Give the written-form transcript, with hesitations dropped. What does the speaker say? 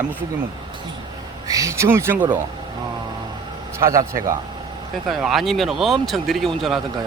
잘못 숙이면 휘청휘청거려. 차 자체가. 그러니까요. 아니면 엄청 느리게 운전하든가요.